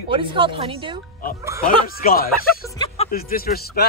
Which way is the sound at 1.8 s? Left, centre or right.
Left.